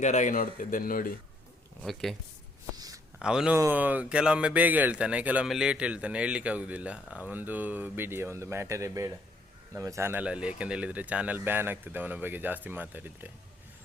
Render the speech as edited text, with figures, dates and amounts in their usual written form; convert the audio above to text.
ಆಗಿ ನೋಡ್ತಾ ಇದ್ದೇನೆ ನೋಡಿ. ಓಕೆ, ಅವನು ಕೆಲವೊಮ್ಮೆ ಬೇಗ ಹೇಳ್ತಾನೆ, ಕೆಲವೊಮ್ಮೆ ಲೇಟ್ ಹೇಳ್ತಾನೆ, ಹೇಳಲಿಕ್ಕೆ ಆಗುದಿಲ್ಲ. ಒಂದು ಬಿಡಿ, ಒಂದು ಮ್ಯಾಟರೇ ಬೇಡ ನಮ್ಮ ಚಾನಲಲ್ಲಿ. ಯಾಕೆಂತ ಹೇಳಿದರೆ ಚಾನಲ್ ಬ್ಯಾನ್ ಆಗ್ತದೆ ಅವನ ಬಗ್ಗೆ ಜಾಸ್ತಿ ಮಾತಾಡಿದರೆ.